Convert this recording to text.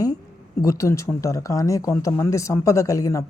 గుర్తుంచుకుంటారు. కానీ కొంతమంది సంపద కలిగినప్పుడు.